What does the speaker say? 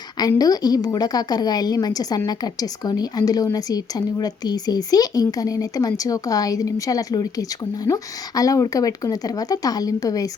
And ఈ బోడ కాకరకాయల్ని మంచిగా సన్నగా కట్ చేసుకొని అందులో ఉన్న సీడ్స్ అన్నీ కూడా తీసేసి ఇంకా నేనైతే మంచిగా ఒక 5 నిమిషాలు అట్లా ఉడికించుకున్నాను. అలా ఉడకబెట్టుకున్న తర్వాత తాలింపు వేసుకొని.